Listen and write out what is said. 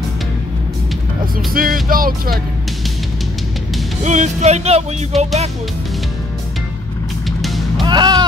That's some serious dog tracking. Dude, it straighten up when you go backwards. Ah!